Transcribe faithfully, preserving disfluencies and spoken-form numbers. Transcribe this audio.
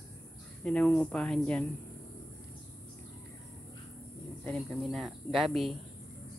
May nangungupahan dyan. Tanim kami na gabi.